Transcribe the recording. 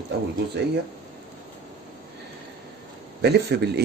أول جزئية بلف بالايه؟